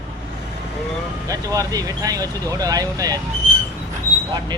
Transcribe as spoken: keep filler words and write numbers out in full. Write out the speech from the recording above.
ગચ વાર થી વેઠા આયું, હજુ સુધી ઓર્ડર આવ્યો નહીં. વાટ.